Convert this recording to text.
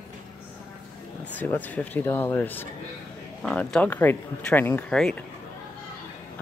Let's see, what's $50? Dog crate, training crate.